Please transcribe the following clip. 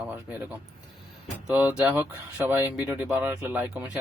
আসবে এরকম। তো যাই হোক, সবাই ভিডিওটি ভালো লাগলে লাইক, কমেন্ট।